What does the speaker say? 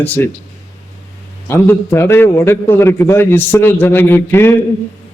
அந்த தடையை உடைப்பதற்கு தான் இஸ்ரேல் ஜனங்களுக்கு.